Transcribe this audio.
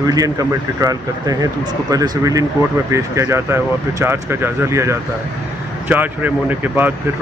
Civilian का military trial करते हैं तो उसको पहले सिविलियन कोर्ट में पेश किया जाता है, वहाँ पे चार्ज का जायज़ा लिया जाता है। चार्ज फ्रेम होने के बाद फिर।